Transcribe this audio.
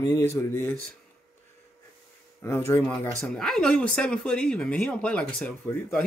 I mean, it is what it is. I know Draymond got something. I didn't know he was 7 foot even, man. He don't play like a 7 foot. He thought.